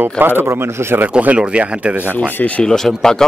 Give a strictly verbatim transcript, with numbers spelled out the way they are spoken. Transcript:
Pasto, por lo menos eso se recoge los días antes de San Juan. Sí, sí, sí, los empacados.